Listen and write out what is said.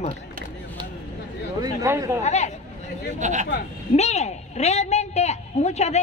A ver, mire, realmente muchas veces.